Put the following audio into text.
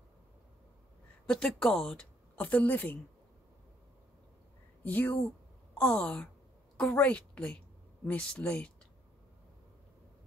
but the God of the living. You are greatly misled.